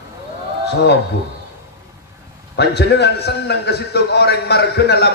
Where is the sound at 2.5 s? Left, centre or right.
Left.